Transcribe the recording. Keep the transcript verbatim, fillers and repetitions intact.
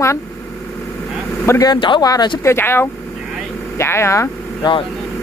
Anh? Bên kia anh chổi qua rồi xích kia chạy không? Chạy. Chạy hả? Rồi.